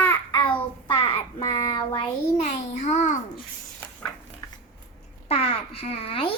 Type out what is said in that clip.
เอาปาดมาไว้ในห้อง ปาดหาย